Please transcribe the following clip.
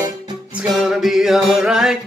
It's gonna be alright.